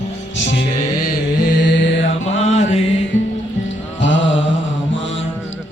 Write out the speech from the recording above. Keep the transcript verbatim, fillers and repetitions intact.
সে আমারে আমার।